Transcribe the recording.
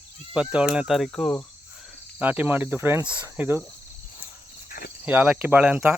27ನೇ ತಾರೀಕು ನಾಟಿ ಮಾಡಿದ್ದು ಫ್ರೆಂಡ್ಸ್. ಇದು ಯಾಲಕ್ಕಿ ಬಾಳೆ ಅಂತ.